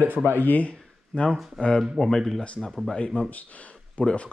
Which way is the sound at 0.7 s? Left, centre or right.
Left.